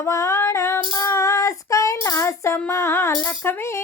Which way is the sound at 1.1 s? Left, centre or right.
Left.